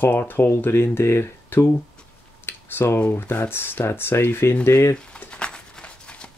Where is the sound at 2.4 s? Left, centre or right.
Left.